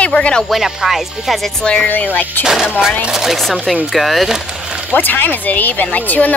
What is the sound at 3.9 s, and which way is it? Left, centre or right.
Speech, centre.